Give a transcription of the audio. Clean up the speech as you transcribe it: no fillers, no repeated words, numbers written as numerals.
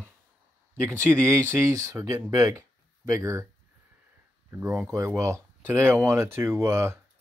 You can see the ACs are getting bigger. They're growing quite well. Today I wanted to